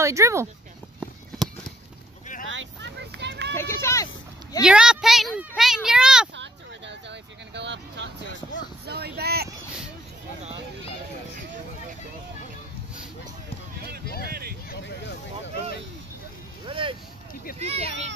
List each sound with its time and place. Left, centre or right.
0.0 s speech: centre
2.4 s a sound: right
3.5 s speech: centre
4.6 s speech: centre
6.3 s vehicle: right
8.8 s speech: right
14.0 s a sound: left
14.7 s vehicle: left
16.6 s vehicle: right
17.6 s speech: right